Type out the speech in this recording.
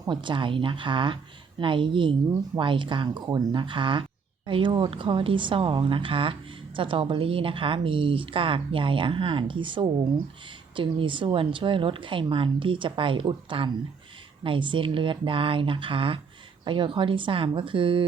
หัวใจนะคะ ในหญิงวัยกลางคนนะคะ ประโยชน์ข้อที่2นะคะ สตรอเบอรี่นะคะมีกากใยอาหารที่สูง จึงมีส่วนช่วยลดไขมันที่จะไปอุดตัน ในเส้นเลือดได้นะคะ ประโยชน์ข้อที่ 3 ก็คือ